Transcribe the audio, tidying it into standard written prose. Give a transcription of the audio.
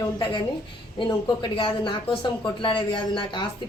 ఉంటా. కానీ నేను ఇంకొకటి కాదు, నా కోసం కొట్లాడేది కాదు, నాకు ఆస్తి.